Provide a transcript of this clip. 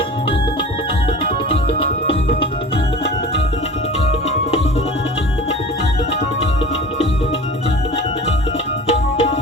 (no speech)